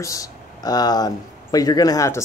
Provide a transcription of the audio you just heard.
But you're going to have to